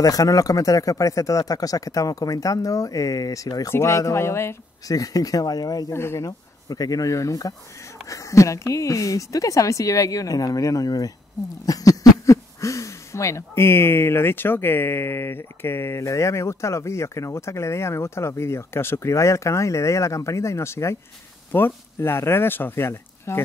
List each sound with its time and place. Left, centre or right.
0.0 s speech: left
4.8 s speech: left
5.9 s speech: left
6.2 s speech: left